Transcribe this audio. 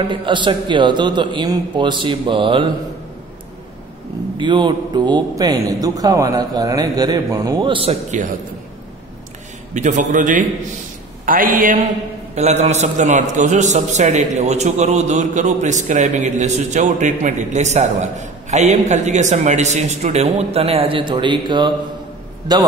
માટે અશક્ય હતું, તો impossible due to pain, દુખાવાના કારણે ઘરે ભણવું અશક્ય હતું. બીજો ફકરો જોઈએ. આઈ એમ, પેલા ત્રણ શબ્દનો અર્થ કહું છું. સબસાઇડ એટલે ઓછું કરવું, દૂર કરવું. પ્રિસ્ક્રાઇબિંગ એટલે સૂચવવું. ટ્રીટમેન્ટ એટલે સારવાર. આઈ એમ ખાલી જગ્યા સમ મેડિસિન્સ ટુડે. હું તને આજે થોડીક દવા.